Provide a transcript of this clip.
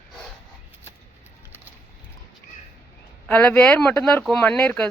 அதில் வேர் மட்டும்தான் இருக்கும், மண்ணே இருக்காது.